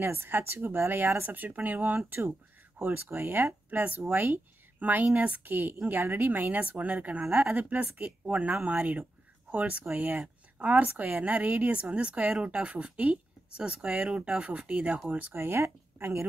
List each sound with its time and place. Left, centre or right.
0.0 s a woman's voice: right
2.0 s a woman's voice: right
15.0 s a woman's voice: right